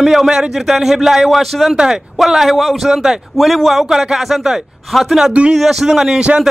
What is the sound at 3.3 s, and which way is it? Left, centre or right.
A man's voice, centre.